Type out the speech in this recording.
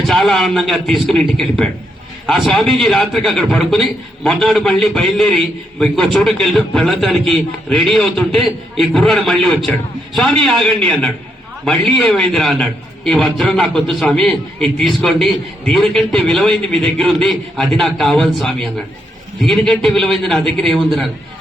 చాలా ఆనందంగా తీసుకుని ఇంటికి వెళ్ళిపోయాడు. ఆ స్వామీజీ రాత్రికి అక్కడ పడుకుని మొన్నాడు మళ్ళీ బయలుదేరి ఇంకో చోటకి వెళ్ళటానికి రెడీ అవుతుంటే ఈ కుర్రాడు మళ్ళీ వచ్చాడు. స్వామి ఆగండి అన్నాడు. మళ్ళీ ఏమైందిరా అన్నాడు. ఈ వజ్రం నాకొద్దు స్వామి, ఇది తీసుకోండి, దీనికంటే విలువైంది మీ దగ్గర ఉంది, అది నాకు కావాలి స్వామి అన్నాడు. దీనికంటే విలువైంది నా దగ్గర ఏముందిరా?